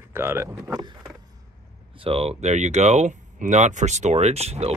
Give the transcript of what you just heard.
Got it. So there you go. Not for storage. The